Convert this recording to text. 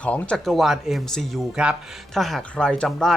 ของจักรวาล MCU ครับ ถ้าหากใครจำได้